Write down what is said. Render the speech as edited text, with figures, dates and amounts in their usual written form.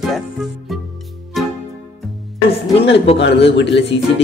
Friends, നിങ്ങളിപ്പോൾ കാണുന്നത് വീട്ടിലെ CCTV.